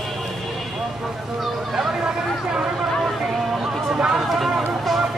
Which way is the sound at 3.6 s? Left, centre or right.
Centre.